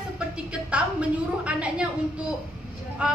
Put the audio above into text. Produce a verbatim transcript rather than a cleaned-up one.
Seperti ketam menyuruh anaknya untuk uh,